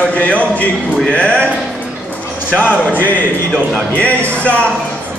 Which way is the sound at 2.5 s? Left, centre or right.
Left.